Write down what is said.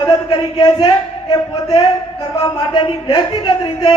મદદ કરી કે છે, એ પોતે કરવા માટેની વ્યક્તિગત રીતે.